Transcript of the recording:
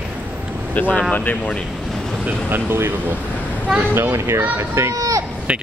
This is a Monday morning. This is unbelievable. There's no one here. I think.